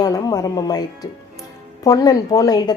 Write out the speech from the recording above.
பிரயாணம் ஆரம்பமாயிற்று. பொன்னன் போன.